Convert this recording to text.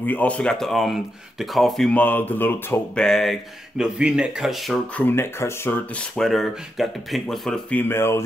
We also got the coffee mug, the little tote bag, you know, V-neck cut shirt, crew neck cut shirt, the sweater, got the pink ones for the females.